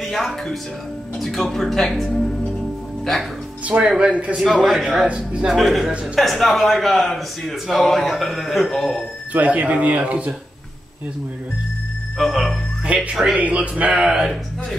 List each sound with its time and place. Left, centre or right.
0.0 s a man's voice: centre
3.6 s speech: right
4.6 s a man's voice: centre
5.0 s speech: right
5.5 s a man's voice: centre
9.3 s speech: right
12.2 s a man's voice: centre
12.8 s speech: right
13.4 s speech: right
13.9 s speech: centre